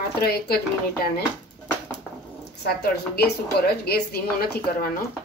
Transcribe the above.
માત્ર એક જ મિનિટ આને સાતળશું ગેસ ઉપર જ, ગેસ ધીમો નથી કરવાનો.